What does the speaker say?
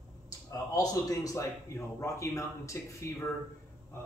Also things like, Rocky Mountain tick fever.